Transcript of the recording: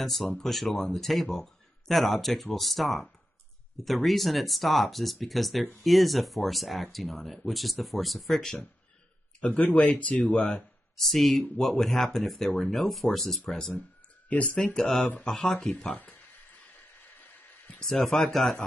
Pencil and push it along the table, that object will stop. But the reason it stops is because there is a force acting on it, which is the force of friction. A good way to see what would happen if there were no forces present is think of a hockey puck. So if I've got a